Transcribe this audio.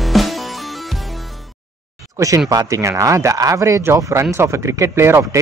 Question பார்த்தீங்கன்னா, the average of runs of a cricket player of 10